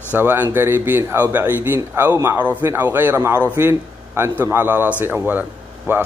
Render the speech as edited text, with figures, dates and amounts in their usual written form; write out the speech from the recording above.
سواء قريبين أو بعيدين أو معروفين أو غير معروفين، أنتم على راسي أولا.